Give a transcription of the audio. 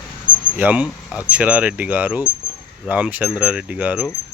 ఎం అక్షరారెడ్డి గారు, రామచంద్రారెడ్డి గారు.